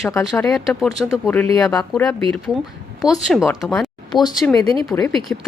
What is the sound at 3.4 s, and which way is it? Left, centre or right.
Speech, centre.